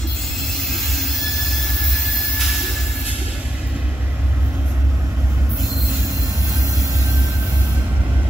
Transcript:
(no speech)